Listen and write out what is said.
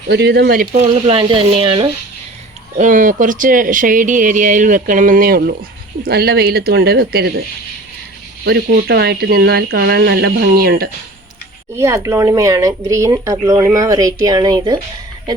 ഒരുവിധം വലിപ്പമുള്ള പ്ലാന്റ് തന്നെയാണ്. കുറച്ച് ഷെയ്ഡി ഏരിയയിൽ വെക്കണമെന്നേ ഉള്ളൂ. നല്ല വെയിലത്ത് കൊണ്ട് വെക്കരുത്. ഒരു കൂട്ടമായിട്ട് നിന്നാൽ കാണാൻ നല്ല ഭംഗിയുണ്ട്. ഈ അഗ്ലോണിമയാണ്, ഗ്രീൻ അഗ്ലോണിമ വെറൈറ്റിയാണ് ഇത്.